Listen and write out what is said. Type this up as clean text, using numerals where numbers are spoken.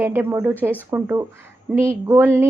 2, 3 చేసుకుంటూ నీ గోల్ని.